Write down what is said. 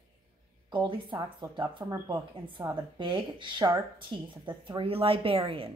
Goldie Socks looked up from her book and saw the big, sharp teeth of the three librarians.